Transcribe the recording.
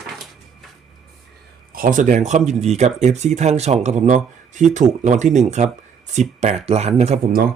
ขอแสดงความยินดีกับ FC ทางช่องครับผมเนาะที่ถูกรางวัลที่ 1 ครับ 18 ล้านนะครับผมเนาะ